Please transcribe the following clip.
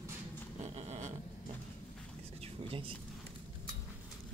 Qu'est-ce que tu fous? Viens ici.